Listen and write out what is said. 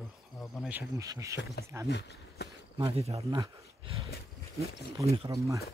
बनाइसक्नु सकेपछि हामी माथि झर्ना पुग्ने क्रममा।